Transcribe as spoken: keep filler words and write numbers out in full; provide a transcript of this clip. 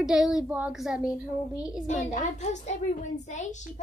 Daily vlogs that me and her will be is Monday. And I post every Wednesday. She